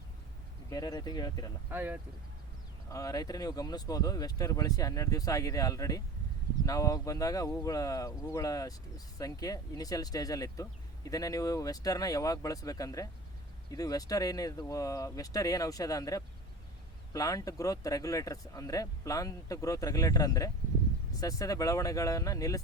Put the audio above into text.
ಬೇರೆ ರೈತರಿಗೆ ಹೇಳ್ತೀರಲ್ಲ? ಹಾಂ, ಹೇಳ್ತೀವಿ. ರೈತರು, ನೀವು ಗಮನಿಸ್ಬೋದು, ವೆಸ್ಟರ್ ಬಳಸಿ 12 ದಿವಸ ಆಗಿದೆ ಆಲ್ರೆಡಿ. ನಾವು ಅವಾಗ ಬಂದಾಗ ಹೂಗಳ ಸಂಖ್ಯೆ ಇನಿಷಿಯಲ್ ಸ್ಟೇಜಲ್ಲಿತ್ತು. ಇದನ್ನು ನೀವು ವೆಸ್ಟರ್ನ ಯಾವಾಗ ಬಳಸಬೇಕಂದ್ರೆ, ಇದು ವೆಸ್ಟರ್ ಏನಿದು, ವೆಸ್ಟರ್ ಏನು ಔಷಧ ಅಂದರೆ plant growth regulators. ಅಂದರೆ plant growth regulator ಅಂದರೆ ಸಸ್ಯದ ಬೆಳವಣಿಗೆಗಳನ್ನು.